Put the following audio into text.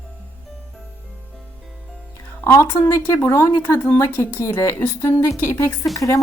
Altındaki brownie tadında kekiyle üstündeki ipeksi krema.